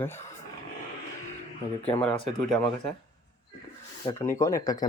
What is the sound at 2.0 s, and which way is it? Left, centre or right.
Speech, centre.